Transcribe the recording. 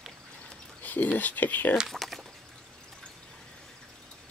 See this picture?